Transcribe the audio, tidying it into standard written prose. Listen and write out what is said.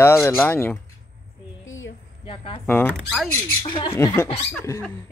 Ya del año. Sí. Tío. Ya casi. Ah. Ay.